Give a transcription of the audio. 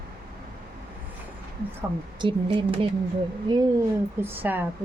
มีของกินเล่นๆด้วย เออพุทรา